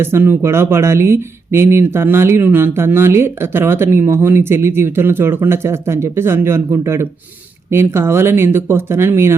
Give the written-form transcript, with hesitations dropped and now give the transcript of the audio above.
నువ్వు గొడవ పడాలి, నేను నిన్ను తన్నాలి, నువ్వు నన్ను తన్నాలి, ఆ తర్వాత నీ మొహం నీ చెల్లి జీవితంలో చూడకుండా చేస్తా అని చెప్పి సంజు అనుకుంటాడు. నేను కావాలని ఎందుకు పోస్తానని మీనా.